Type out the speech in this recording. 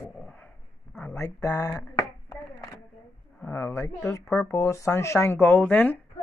I like that. I like those purple. Sunshine Golden.